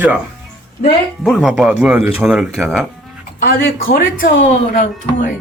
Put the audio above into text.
야, 네? 뭐 이렇게 바빠? 누구랑 이렇게 전화를 그렇게 하나? 아, 네, 거래처랑 통화해.